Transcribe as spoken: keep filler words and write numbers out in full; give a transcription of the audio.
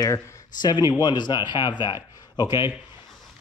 There, seventy-one does not have that, okay?